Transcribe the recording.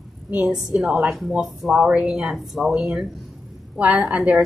Means, you know, like more flowery and flowing one, and there's